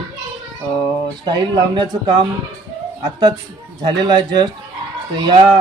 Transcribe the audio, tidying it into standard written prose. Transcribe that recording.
Style लावण्याचं काम आत्ताच झालेलं आहे जस्ट. तर या.